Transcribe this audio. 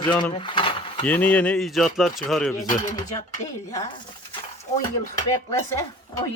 Canım yeni yeni icatlar çıkarıyor bize. Yeni yeni icat değil ya. 10 yıl beklese 10.